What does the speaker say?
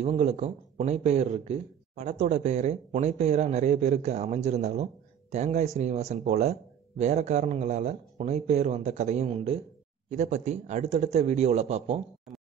இவங்களுக்கும் புனைப்பெயர் இருக்குது. படத்தோட பெயரே புனைப்பெயராக நிறைய பேருக்கு அமைஞ்சிருந்தாலும் தேங்காய் சீனிவாசன் போல் வேறு காரணங்களால் புனைப்பெயர் வந்த கதையும் உண்டு. இதை பற்றி அடுத்தடுத்த வீடியோவில் பார்ப்போம்.